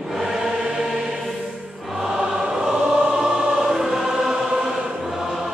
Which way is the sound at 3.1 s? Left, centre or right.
Centre.